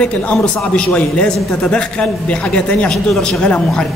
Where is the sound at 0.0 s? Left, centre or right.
Left.